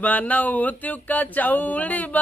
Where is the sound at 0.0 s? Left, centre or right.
Left.